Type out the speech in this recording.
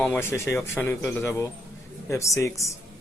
কম আসে সেই অপশানে চলে যাব, F6।